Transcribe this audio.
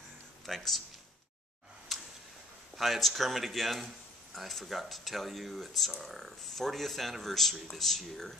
Thanks. Hi, it's Kermit again. I forgot to tell you it's our 40th anniversary this year.